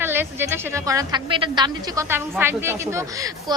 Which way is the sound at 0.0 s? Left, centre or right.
Centre.